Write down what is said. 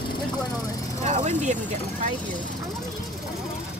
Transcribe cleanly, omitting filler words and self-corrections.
You're going on this. I wouldn't be able to get my 5 years.